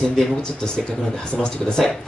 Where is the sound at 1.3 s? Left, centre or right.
Left.